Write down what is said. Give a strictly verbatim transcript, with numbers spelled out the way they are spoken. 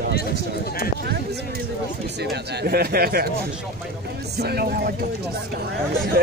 We'll see about that. You know how I got your stars.